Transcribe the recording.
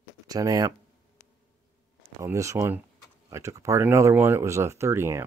10 amp on this one. I took apart another one. It was a 30 amp.